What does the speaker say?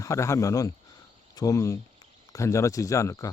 할애하면은 좀 괜찮아지지 않을까.